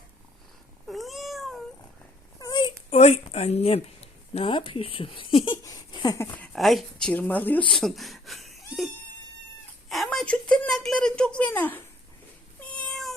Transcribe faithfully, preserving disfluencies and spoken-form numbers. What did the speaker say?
Miau. Ay, ay annem, ne yapıyorsun? Ay, çırmalıyorsun. Ama şu tırnakların çok fena.